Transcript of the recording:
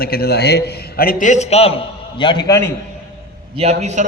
केलेला आहे आणि तेच काम या ठिकाणी जी आपली सर्व.